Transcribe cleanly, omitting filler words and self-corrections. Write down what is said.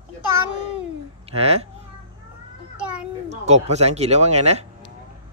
จัน ฮะ จัน กบภาษาอังกฤษเรียกว่าไงนะ